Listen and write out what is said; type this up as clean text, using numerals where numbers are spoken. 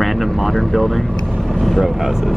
Random modern building, row houses.